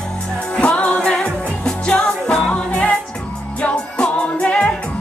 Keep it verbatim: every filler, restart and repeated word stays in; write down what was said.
Come and jump on it, you're horny.